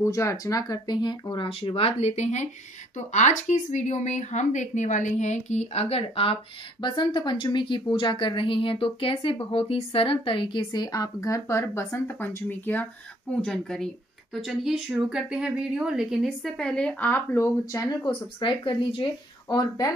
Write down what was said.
पूजा अर्चना करते हैं और आशीर्वाद लेते हैं। तो आज की इस वीडियो में हम देखने वाले हैं कि अगर आप बसंत पंचमी की पूजा कर रहे हैं तो कैसे बहुत ही सरल तरीके से आप घर पर बसंत पंचमी का पूजन करें। तो चलिए शुरू करते हैं वीडियो, लेकिन इससे पहले आप लोग चैनल को सब्सक्राइब कर लीजिए और बेल